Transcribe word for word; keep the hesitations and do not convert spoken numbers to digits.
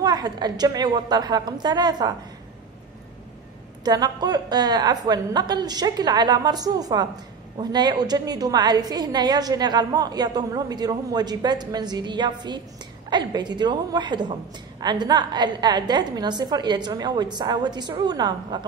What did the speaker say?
واحد، الجمع والطرح رقم ثلاثة، تنقل آه عفوا نقل شكل على مرصوفة. وهنايا أجند معارفي، هنايا généralement يعطوهم لهم يديروهم واجبات منزلية في البيت، يديروهم وحدهم. عندنا الأعداد من صفر إلى تسعمائة وتسعة وتسعون رقم.